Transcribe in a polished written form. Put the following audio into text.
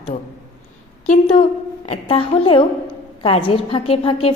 কিন্তু তাহলেও কাজের ফাঁকে ফাঁকে।